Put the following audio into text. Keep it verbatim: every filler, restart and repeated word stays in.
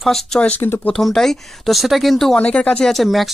First choice কিন্তু প্রথমটাই। তো সেটা কিন্তু অনেকের কাছে আছে ম্যাক্স।